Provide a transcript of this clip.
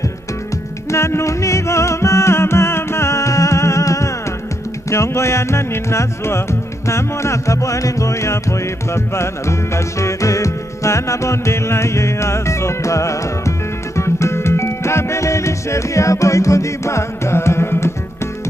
Nanunigo mama nyongo ya nani nazwa namonaka bolingo ya boye papa naluka chéri nga nabondela ye azonga. Nabeleli chéri aboyi kondimanga.